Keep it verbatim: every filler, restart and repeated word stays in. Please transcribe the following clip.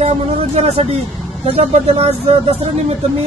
मनोरंजनासाठी त्याच्याबद्दल आज दसऱ्यानिमित्त मी.